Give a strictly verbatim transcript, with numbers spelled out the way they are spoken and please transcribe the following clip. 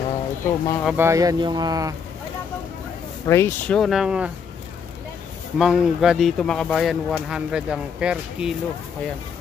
Uh, ito mga kabayan yung uh, ratio ng uh, mangga dito mga kabayan, one hundred ang per kilo. Ayan.